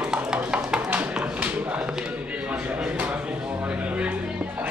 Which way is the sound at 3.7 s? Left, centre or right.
Centre.